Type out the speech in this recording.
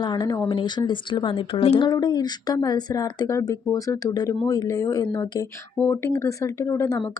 Nomination ലിസ്റ്റിൽ വന്നിട്ടുള്ളത്. നിങ്ങളുടെ ഇഷ്ട മത്സരാർത്ഥികൾ ബിഗ് ബോസിൽ തുടരുമോ ഇല്ലയോ എന്നൊക്കെ വോട്ടിംഗ് റിസൾട്ടിലൂടെ നമുക്ക്.